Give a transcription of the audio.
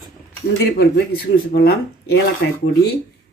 முந்திரி பருப்பு, கிஸ்மிஸ் பழம், ஏலக்காய் பொடி.